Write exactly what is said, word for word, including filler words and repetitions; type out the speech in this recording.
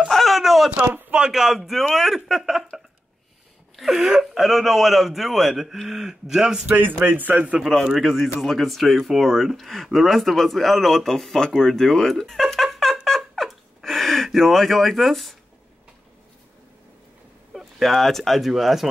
I don't know what the fuck I'm doing. I don't know what I'm doing. Jeff's face made sense to put on her because he's just looking straight forward. The rest of us, I don't know what the fuck we're doing. You don't like it like this? Yeah, I, I do. I just want.